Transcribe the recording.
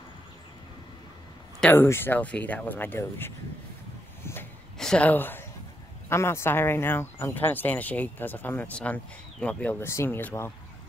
Doge selfie. That was my Doge. So, I'm outside right now. I'm trying to stay in the shade because if I'm in the sun, you won't be able to see me as well.